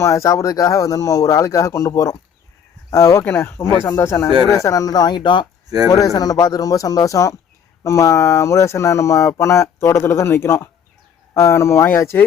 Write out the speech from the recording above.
சாப்பிட்றதுக்காக வந்து நம்ம ஒரு ஆளுக்காக கொண்டு போகிறோம். ஓகேண்ணே, ரொம்ப சந்தோஷண்ணே. முருகேசன் அண்ணன் தான் வாங்கிட்டோம். முருகேசன் அண்ணனை பார்த்து ரொம்ப சந்தோஷம். நம்ம முருகேசன் நம்ம பனை தோட்டத்தில் தான் நிற்கிறோம். நம்ம வாங்கியாச்சு.